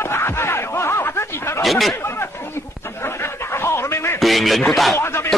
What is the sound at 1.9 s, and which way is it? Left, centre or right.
Chatter, left.